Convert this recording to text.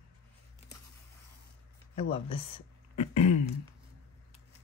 I love this.